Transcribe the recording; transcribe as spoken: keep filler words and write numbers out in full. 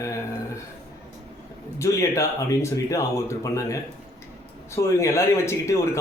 ஜூலியட்டா அப்படின்னு சொல்லிட்டு அவங்க ஒருத்தர் பண்ணாங்க. ஸோ இவங்க எல்லாரையும் வச்சுக்கிட்டு ஒரு.